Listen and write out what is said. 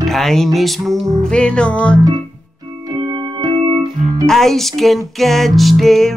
Time is moving on. Eyes can catch the